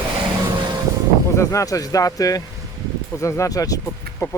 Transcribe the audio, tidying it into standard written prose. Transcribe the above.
Pozaznaczać daty, pozaznaczać,